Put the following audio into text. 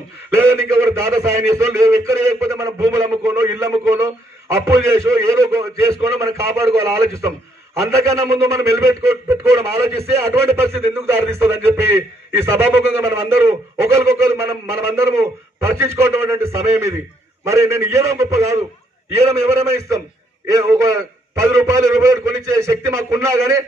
లేదంటే ఇంకొకరు దాత సాయం చేస్తాం, లేదు ఎక్కడ చేయకపోతే మనం భూములు అమ్ముకోను, ఇల్లు అమ్ముకోను, అప్పులు చేసో ఏదో చేసుకోనో మనం కాపాడుకోవాలి ఆలోచిస్తాం. అంతకన్నా ముందు మనం నిలబెట్టుకోవడం ఆలోచిస్తే అటువంటి పరిస్థితి ఎందుకు దారితీస్తుంది అని చెప్పి ఈ సభాముఖంగా మనం అందరూ ఒకరికొకరు మనమందరము పరిచయించుకోవటం సమయం ఇది. మరి నేను ఇయ్యడం గొప్ప కాదు, ఇయ్యడం ఎవరైనా ఇస్తాం. ఒక 10 రూపాయలు 20 రూపాయలు కొనిచ్చే శక్తి మాకున్నా కానీ.